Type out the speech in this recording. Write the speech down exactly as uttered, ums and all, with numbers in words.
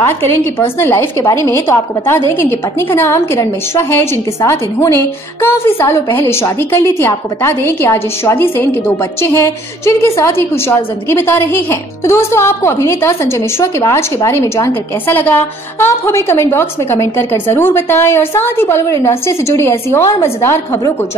बात करें इनकी पर्सनल लाइफ के बारे में तो आपको बता दें कि इनकी पत्नी का नाम किरण मिश्रा है, जिनके साथ इन्होंने काफी सालों पहले शादी कर ली थी। आपको बता दें कि आज इस शादी से इनके दो बच्चे हैं, जिनके साथ ही खुशहाल जिंदगी बिता रहे हैं। तो दोस्तों, आपको अभिनेता संजय मिश्रा के आज के बारे में जानकर कैसा लगा, आप हमें कमेंट बॉक्स में कमेंट कर कर जरूर बताएं और साथ ही बॉलीवुड इंडस्ट्री से जुड़ी ऐसी और मजेदार खबरों को।